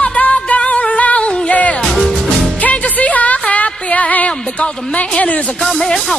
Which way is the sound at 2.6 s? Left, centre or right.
Left.